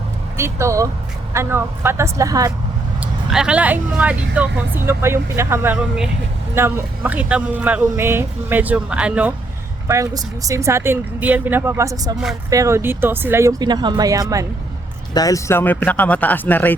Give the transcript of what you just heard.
Dito, ano, patas lahat. Akalain mo nga dito kung sino pa yung pinakamarumi na makita mong marumi, medyo maano, parang gusgusin sa atin, hindi yan pinapapasok sa mall. Pero dito, sila yung pinakamayaman. Dahil sila may pinakamataas na rate.